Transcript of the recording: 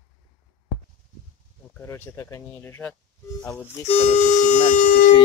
Ну, короче, так они и лежат. А вот здесь, короче, сигнальчик еще.